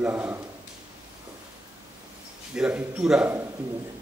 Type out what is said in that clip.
Della pittura.